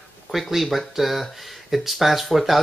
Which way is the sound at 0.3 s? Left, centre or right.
Centre.